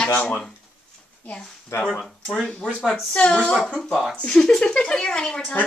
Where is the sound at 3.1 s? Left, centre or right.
Left.